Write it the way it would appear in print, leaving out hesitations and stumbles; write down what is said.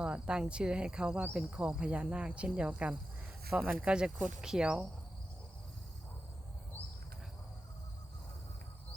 ตั้งชื่อให้เขาว่าเป็นคลองพญานาคเช่นเดียวกัน เพราะมันก็จะคดเคี้ยว